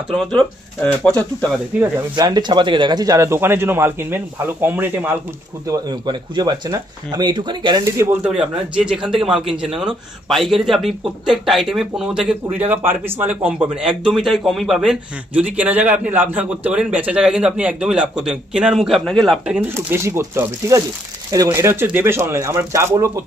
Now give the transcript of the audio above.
মাত্র মাত্র 75 টাকাতে, ঠিক আছে। আমি ব্র্যান্ডের ছাপা থেকে দেখাচ্ছি, যারা দোকানের জন্য মাল কিনবেন, ভালো কম রেটে মাল খুঁজতে মানে খুঁজে পাচ্ছে না, আমি এটুখানি গ্যারান্টি দিয়ে বলতে পারি, আপনারা যে যেখান থেকে মাল কিনছেন না কেন, পাইকারিতে আপনি প্রত্যেকটা আইটেমে 15 থেকে 20 টাকা পার পিস মালে কম পাবেন, একদমই তাই কমই পাবেন। যদি কেনা জায়গায় আপনি লাভ না করতে পারেন, বেচা জায়গায় কিন্তু আপনি একদমই লাভ করতে পারেন। কেনার মুখে আপনাকে লাভটা কিন্তু বেশি করতে হবে, ঠিক আছে। এই দেখুন, এটা হচ্ছে দেবেশ অনলাইন। আমরা যা বলবো।